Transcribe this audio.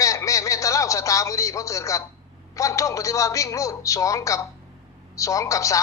แม่ตะเล่าสตาร์มือนี้พ่อเสริฐกับฟันธงปฏิว่าวิ่งรูด2กับ 2 กับ